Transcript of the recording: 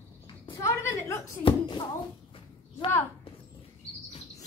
It's harder than it looks in control as well.